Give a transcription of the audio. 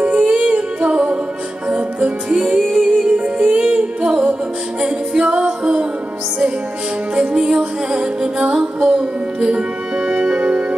People, help the people. And if you're homesick, give me your hand and I'll hold it.